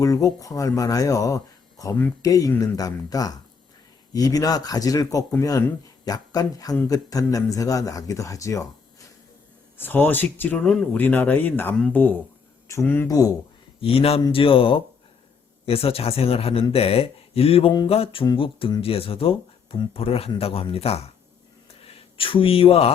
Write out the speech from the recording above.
둥글고 콩알만하여 검게 익는답니다. 잎이나 가지를 꺾으면 약간 향긋한 냄새가 나기도 하지요. 서식지로는 우리나라의 남부, 중부, 이남 지역에서 자생을 하는데 일본과 중국 등지에서도 분포를 한다고 합니다. 추위와